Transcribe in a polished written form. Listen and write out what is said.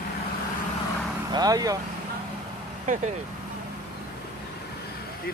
Ayo. Hehe.